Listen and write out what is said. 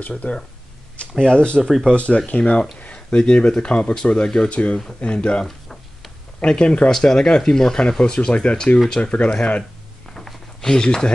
Right there. Yeah, this is a free poster that came out. They gave it at the comic book store that I go to, and I came across that. I got a few more kind of posters like that too, which I forgot I had. These used to